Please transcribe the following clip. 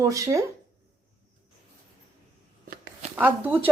সর্ষে আর 2